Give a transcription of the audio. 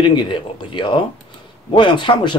이런 게 되고, 그죠? 모양 3을.